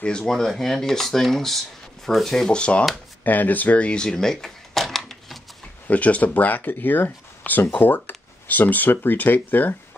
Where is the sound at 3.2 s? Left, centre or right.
Left; by 5.4 s centre.